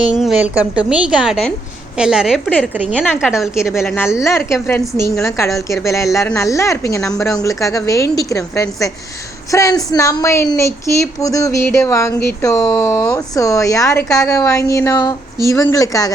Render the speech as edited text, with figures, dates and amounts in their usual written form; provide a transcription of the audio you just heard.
Welcome to me garden. எல்லோரும் எப்படி இருக்கிறீங்க? நான் கடவுள் கிருபையில் நல்லா இருக்கேன் ஃப்ரெண்ட்ஸ். நீங்களும் கடவுள் கிருபையில் எல்லோரும் நல்லா இருப்பீங்க நம்புகிறேன். உங்களுக்காக வேண்டிக்கிறேன் ஃப்ரெண்ட்ஸ். நம்ம இன்னைக்கு புது வீடு வாங்கிட்டோம். ஸோ யாருக்காக வாங்கினோம்? இவங்களுக்காக.